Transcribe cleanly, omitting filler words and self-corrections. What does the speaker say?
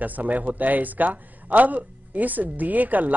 का समय होता है इसका। अब इस दिए का।